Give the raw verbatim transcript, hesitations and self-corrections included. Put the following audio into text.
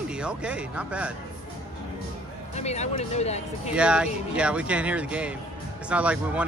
Okay, not bad. I mean, I wouldn't know that because I can't hear the Yeah, I, yeah, game, you know? we can't hear the game. It's not like we want.